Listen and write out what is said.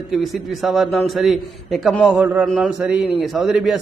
Visit விசாவாக இருந்தாலும் சரி, எக்கமா ஹோல்டராக இருந்தாலும் சரி, நீங்கள் சவுதி அரேபியா.